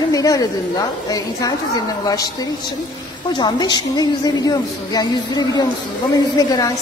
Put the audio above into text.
Beni aradığında internet üzerinden ulaştıkları için hocam 5 günde yüzebiliyor musunuz? Yani yüzdürebiliyor musunuz? Bana yüzme garantisi.